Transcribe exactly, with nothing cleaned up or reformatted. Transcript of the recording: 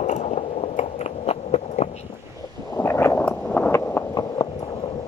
(no speech)